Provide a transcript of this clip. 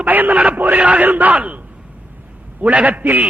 பயந்து நடப்பவர்களாக இருந்தால் உலகத்தில்.